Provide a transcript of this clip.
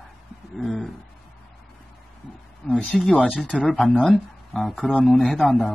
시기와 질투를 받는 그런 운에 해당한다.